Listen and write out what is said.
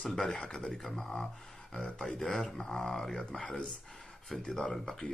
البارحة كذلك مع تايدر، مع رياض محرز، في انتظار البقية.